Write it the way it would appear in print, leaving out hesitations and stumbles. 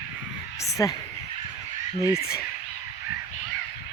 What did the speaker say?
Все. Дивіться.